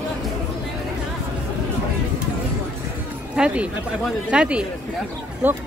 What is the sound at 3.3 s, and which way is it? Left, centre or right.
Speech, centre.